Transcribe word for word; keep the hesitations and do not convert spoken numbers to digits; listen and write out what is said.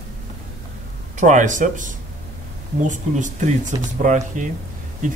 Triceps, musculus triceps brachii. It